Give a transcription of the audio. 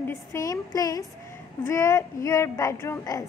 The same place where your bedroom is.